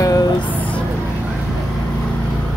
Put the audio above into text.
Goes.